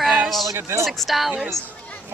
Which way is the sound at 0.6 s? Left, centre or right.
Right.